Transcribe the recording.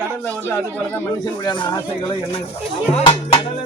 கடல்ல வந்து அது போலதான் மனுஷனுடைய ஆசைகளும் எண்ணங்களும். கடலை.